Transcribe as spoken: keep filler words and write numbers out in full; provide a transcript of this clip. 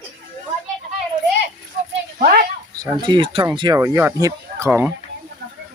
สถานที่ท่องเที่ยวยอดฮิตของ